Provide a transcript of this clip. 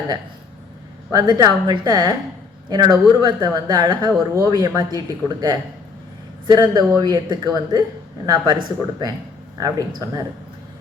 வந்துட்டு அவங்கள்ட்ட என்னோடய உருவத்தை வந்து அழகாக ஒரு ஓவியமாக தீட்டி கொடுங்க, சிறந்த ஓவியத்துக்கு வந்து நான் பரிசு கொடுப்பேன் அப்படின்னு சொன்னார்.